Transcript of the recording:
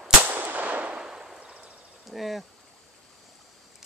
Yeah.